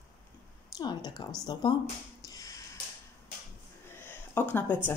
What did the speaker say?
O, i taka ozdoba. Okna PC.